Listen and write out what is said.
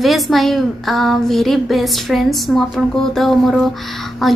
Always my very best friends. ମୁଁ ଆପଣଙ୍କୁ ତ ମୋର।